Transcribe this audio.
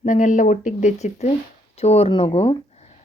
ನಂಗೆಲ್ಲ ಒಟ್ಟಿಗೆ ದೆಚ್ಚಿತ್ತು ಚೋರ್ನಗು.